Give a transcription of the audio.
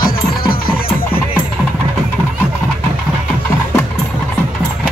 (no speech)